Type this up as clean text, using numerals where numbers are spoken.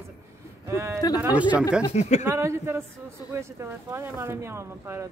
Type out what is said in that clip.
Lustrzankę? Na razie teraz posługuję się telefonem, ale miałam aparat.